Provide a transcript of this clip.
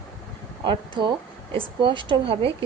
অর্থ স্পষ্টভাবে।